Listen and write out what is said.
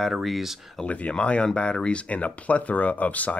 Batteries, lithium-ion batteries, and a plethora of